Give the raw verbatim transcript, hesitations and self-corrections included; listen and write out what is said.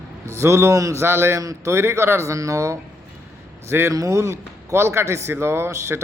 জুলুম জালেম তৈরি করার জন্য যে মূল কলকাঠি ছিল সেটা।